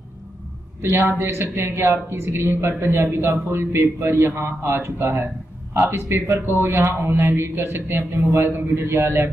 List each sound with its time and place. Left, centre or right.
1.1 s a man's voice: right